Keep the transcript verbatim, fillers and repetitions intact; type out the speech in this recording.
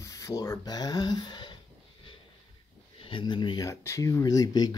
Floor bath. And then we got two really big